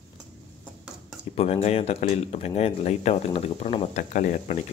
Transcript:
இப்போ வெங்காயம் லைட்டாக வதங்கினதுக்கப்புறம் நம்ம தக்காளி ஆட் பண்ணிக்கலாம்.